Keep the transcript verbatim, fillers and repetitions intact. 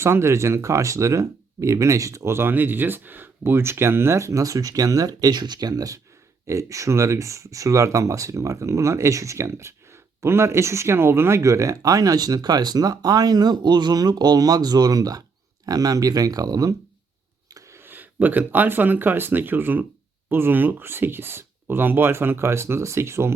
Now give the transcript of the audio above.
derecenin karşıları birbirine eşit. O zaman ne diyeceğiz? Bu üçgenler nasıl üçgenler? Eş üçgenler. E, şunları, şunlardan bahsediyorum arkadaşlar. Bunlar eş üçgenler. Bunlar eş üçgen olduğuna göre aynı açının karşısında aynı uzunluk olmak zorunda. Hemen bir renk alalım. Bakın alfanın karşısındaki uzunluk, uzunluk sekiz. O zaman bu alfanın karşısında da sekiz olmak.